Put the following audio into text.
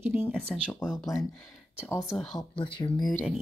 Essential oil blend to also help lift your mood and